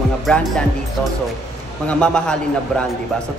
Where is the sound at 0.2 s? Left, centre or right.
Centre.